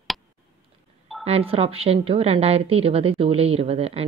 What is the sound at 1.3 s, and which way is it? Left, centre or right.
A woman's voice, right.